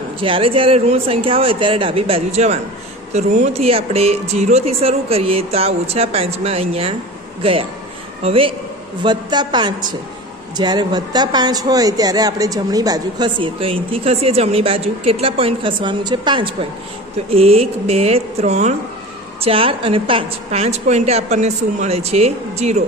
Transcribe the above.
જ્યારે જ્યારે ઋણ સંખ્યા હોય ત્યારે ડાબી બાજુ જવાનું. તો ઋણથી આપણે 0થી શરૂ કરીએ તો આ ઓછા 5માં અહીંયા ગયા. હવે વત્તા 5 છે. જ્યારે વત્તા 5 હોય ત્યારે આપણે જમણી બાજુ ખસીએ. તો અહીંથી ખસીએ જમણી બાજુ, કેટલા પોઈન્ટ ખસવાનું છે? 5 પોઈન્ટ. તો 1, 2, 3, 4 અને 5. 5 પોઈન્ટે આપણને શું મળે છે? 0.